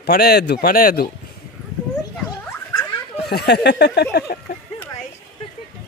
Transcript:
పడేయద్దు పడేయద్దు.